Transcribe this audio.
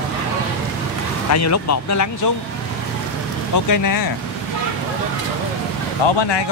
Tại nhiều lúc bột nó lắng xuống. Ok nè. Ủa bên này.